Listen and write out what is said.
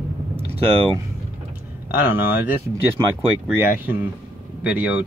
So, I don't know, this is just my quick reaction video.